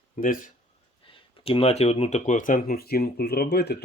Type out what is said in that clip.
Десь в кімнаті одну таку акцентну стінку зробити.